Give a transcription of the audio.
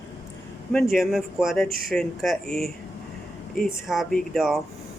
Będziemy wkładać szynkę i schabik do.